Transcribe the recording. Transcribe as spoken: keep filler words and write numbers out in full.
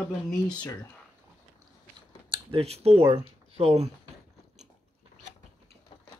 Ebenezer. There's four, so.